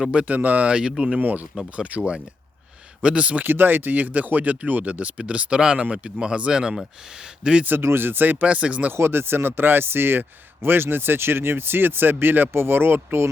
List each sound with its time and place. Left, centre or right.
0.0 s speech: centre
1.2 s speech: right
3.4 s speech: right; by 7.6 s centre
7.8 s speech: right
8.9 s speech: right